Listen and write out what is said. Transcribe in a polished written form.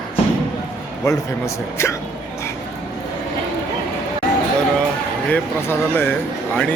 World famous आहे. तर हे प्रसादालय आहे आणि.